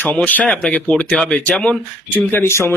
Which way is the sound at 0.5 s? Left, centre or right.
Centre.